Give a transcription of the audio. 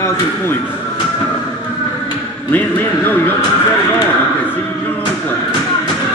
Points. Landon, no, you don't use that at all. Okay, see, you don't know how to play.